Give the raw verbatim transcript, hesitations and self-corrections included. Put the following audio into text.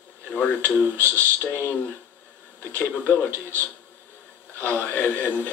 In order to sustain the capabilities uh, and, and,